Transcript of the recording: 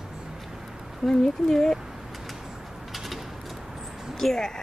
Come on, you can do it. Yeah.